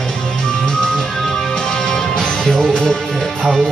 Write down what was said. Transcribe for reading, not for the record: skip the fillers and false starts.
両手。